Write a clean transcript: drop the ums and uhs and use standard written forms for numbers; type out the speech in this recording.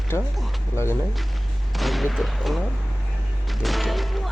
লাগে নাই, লাগবে তো না দুইটা।